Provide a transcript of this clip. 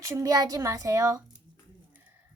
준비하지 마세요.